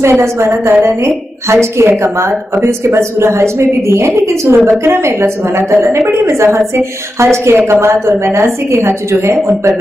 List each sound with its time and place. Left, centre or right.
0.0 s a woman's voice: right
1.5 s a woman's voice: right